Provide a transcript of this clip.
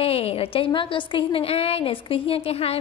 ដល់ចេញមកគឺ squeeze នឹងឯងដែល squeeze គេហៅ។